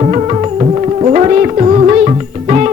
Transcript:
ওরে তুই।